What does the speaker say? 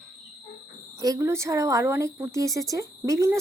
এগুলো ছাড়াও আরও অনেক পুঁতি এসেছে বিভিন্ন।